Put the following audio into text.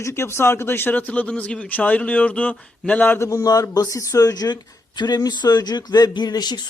Sözcük yapısı arkadaşlar hatırladığınız gibi 3'e ayrılıyordu. Nelerdi bunlar? Basit sözcük, türemiş sözcük ve birleşik.